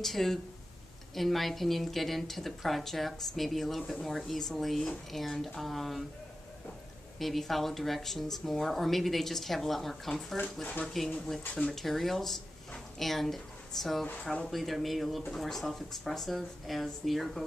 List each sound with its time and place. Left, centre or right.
0.0 s speech: centre
7.2 s speech: centre
10.6 s speech: centre
11.2 s a woman's voice: centre